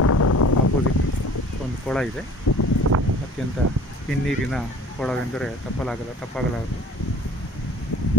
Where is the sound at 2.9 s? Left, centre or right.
Right.